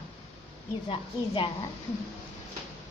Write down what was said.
Iza, Iza.